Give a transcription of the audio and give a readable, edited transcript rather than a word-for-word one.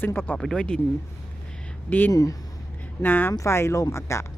ซึ่งประกอบไปด้วยดิน น้ำไฟลมอากาศ